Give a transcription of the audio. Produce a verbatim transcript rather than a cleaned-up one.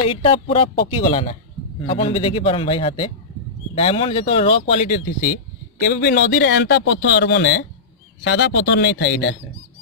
ଏଇଟା ପୁରା ପକି ଗଲା ନା, ଆପଣ ବି ଦେଖିପାରନ୍ ଭାଇ ହାତେ। ଡାୟମଣ୍ଡ ଯେତେବେଳେ ର କ୍ୱାଲିଟି ଥିସି, କେବେ ବି ନଦୀରେ ଏନ୍ତା ପଥର ମାନେ ସାଦା ପଥର ନେଇ ଥାଏ ଏଇଟା।